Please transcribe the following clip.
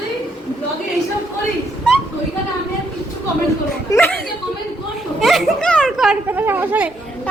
ব্লগে এইসব করিস, ওইখানে আমি আর কিচ্ছু কমেন্ট করবো না। কমেন্ট করবো। কর কর, কোনো সমস্যা নেই।